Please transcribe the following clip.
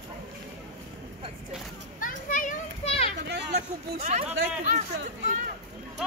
Chodźcie. Mam zająca! To masz dla Kubusia, to daj Kubusiowi.